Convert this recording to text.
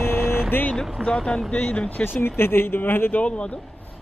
Değilim. Zaten değilim. Kesinlikle değilim. Öyle de olmadı.